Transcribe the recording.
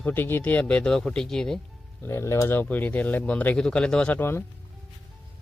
ખૂટી ગઈ હતી, આ બે દવા ખૂટી ગઈ હતી, એટલે લેવા જવું પડી હતી, એટલે બંધ રાખ્યું હતું કાલે દવા છાંટવાનું.